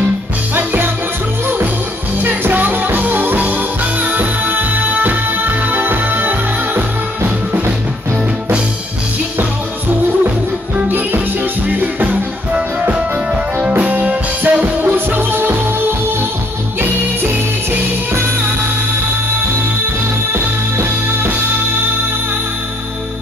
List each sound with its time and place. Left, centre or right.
2.2 s music: right
13.6 s music: right
20.3 s music: right